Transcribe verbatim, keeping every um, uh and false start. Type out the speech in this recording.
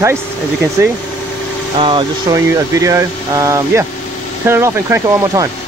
Case, as you can see. Uh, just showing you a video. Um, yeah, turn it off and crank it one more time.